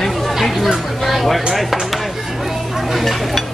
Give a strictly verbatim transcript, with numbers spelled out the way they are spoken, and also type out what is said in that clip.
Thank you very much. White rice, rice.